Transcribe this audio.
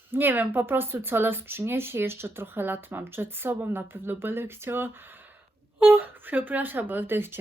Nie wiem, po prostu co los przyniesie. Jeszcze trochę lat mam przed sobą, na pewno będę chciała. O, przepraszam, będę chciała.